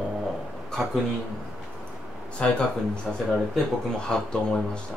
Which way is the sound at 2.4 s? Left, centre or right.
Left.